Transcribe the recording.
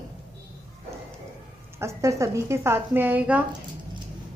अस्तर सभी के साथ में आएगा।